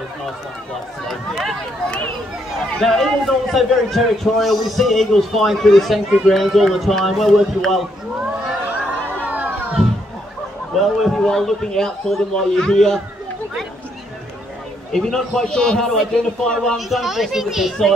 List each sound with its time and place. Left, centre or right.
1.0 s a sound: centre
2.8 s a man's voice: centre
9.3 s chatter: right
10.8 s a man's voice: centre
14.9 s a man's voice: centre